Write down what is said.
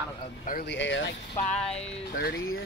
Early AF. Like 5:30.